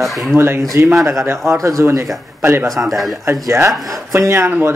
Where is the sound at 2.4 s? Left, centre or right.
Right.